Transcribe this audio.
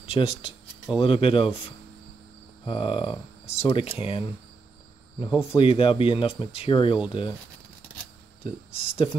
Just a little bit of soda can, and hopefully that'll be enough material to stiffen.